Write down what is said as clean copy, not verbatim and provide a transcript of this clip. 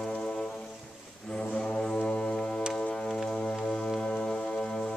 (no speech)